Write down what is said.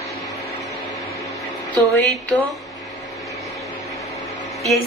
Tubito. Y